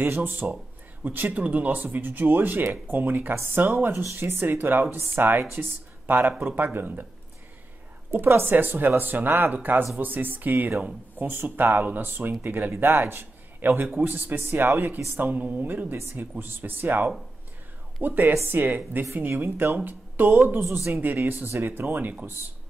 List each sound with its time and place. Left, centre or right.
0.0 s speech: right
8.1 s a man's voice: right